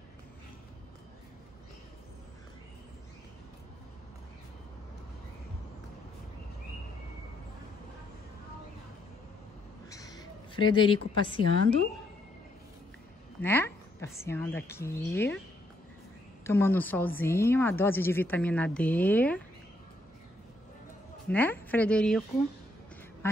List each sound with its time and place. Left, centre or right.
9.8 s a sound: centre
13.4 s a woman's voice: centre
16.4 s a woman's voice: centre
21.3 s a woman's voice: centre
23.2 s duck: centre